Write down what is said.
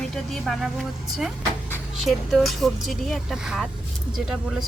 এটা দিয়ে বানাবো হচ্ছে সেদ্ধ সবজি দিয়ে একটা ভাত, যেটা বলে।